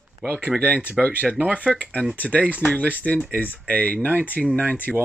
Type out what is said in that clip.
Welcome again to Boatshed Norfolk, and today's new listing is a 1991